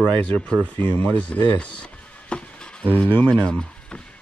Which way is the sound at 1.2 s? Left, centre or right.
Left.